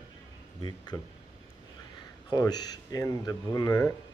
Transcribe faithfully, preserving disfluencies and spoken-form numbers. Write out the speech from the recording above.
Buyuk kun. Xo'sh, endi buni.